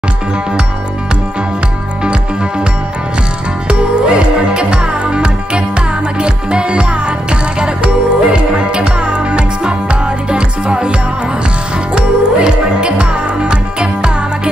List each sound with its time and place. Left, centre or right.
3.6 s music: right